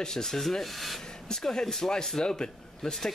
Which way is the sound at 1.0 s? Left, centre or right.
Centre.